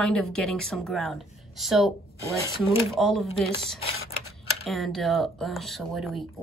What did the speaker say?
Kind of getting some ground. So let's move all of this, and so what do we?